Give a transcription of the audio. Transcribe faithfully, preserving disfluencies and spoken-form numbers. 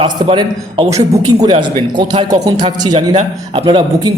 আসতে পারেন। অবশ্যই বুকিং করে আসবেন। কোথায় কখন থাকছি জানি না, আপনারা বুকিং।